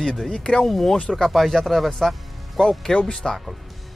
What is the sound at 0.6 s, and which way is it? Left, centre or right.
Speech, centre.